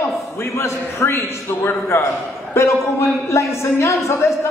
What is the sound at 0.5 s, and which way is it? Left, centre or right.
A man's voice, left.